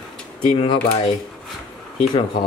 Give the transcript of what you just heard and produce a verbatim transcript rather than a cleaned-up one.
จิ้มเข้าไป ที่ส่วนของ